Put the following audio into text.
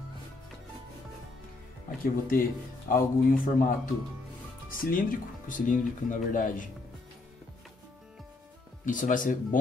Aqui eu vou ter algo em um formato cilíndrico, o cilíndrico na verdade, isso vai ser bom.